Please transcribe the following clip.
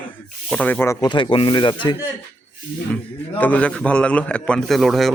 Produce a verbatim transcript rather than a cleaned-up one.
কোটালীপাড়া কোথায় কোন মিলে যাচ্ছি। হুম, তবে যাক, ভালো লাগলো, এক পয়েন্টে লোড হয়ে গেল।